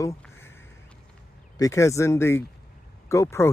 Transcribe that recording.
Because in the GoPro